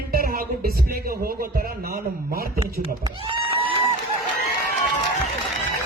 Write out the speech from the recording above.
ಹಾಗೂ ಡಿಸ್ಪ್ಲೇಗೆ ಹೋಗೋ ತರ ನಾನು ಮಾಡ್ತೀನಿ ಚುನ್ನಪ್ಪ.